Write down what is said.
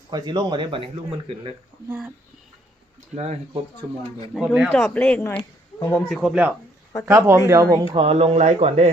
ข่อยสิลงมาได้บัดนี้ลุงมันขึ้นเลย นะครับ แล้วให้ครบชั่วโมงก่อน ไหนลุงจอบเลขหน่อย ของผมสิครบแล้ว ขอจ ครับผมเดี๋ยวผมขอลงไลฟ์ก่อนเด้